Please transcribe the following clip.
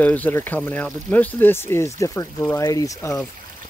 Those that are coming out, but most of this is different varieties of